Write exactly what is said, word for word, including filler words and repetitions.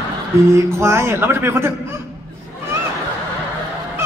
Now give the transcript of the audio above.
Be quiet แล้วมันจะมีคนที่